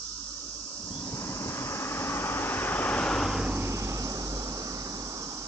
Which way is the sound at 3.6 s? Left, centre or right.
Right.